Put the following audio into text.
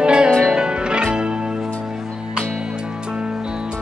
(no speech)